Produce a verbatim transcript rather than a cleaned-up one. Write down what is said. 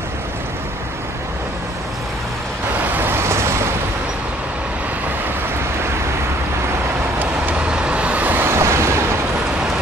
(no speech)